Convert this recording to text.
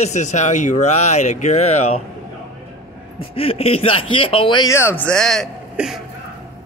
This is how you ride a girl. He's like, yeah, wait up, Zach.